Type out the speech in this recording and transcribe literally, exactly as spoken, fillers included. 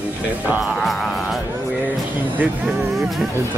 Ah, we're Shinjuku.